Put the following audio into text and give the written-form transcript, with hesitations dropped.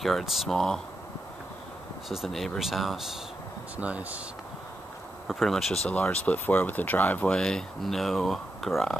Yard's small. This is the neighbor's house. It's nice. We're pretty much just a large split four with a driveway, no garage.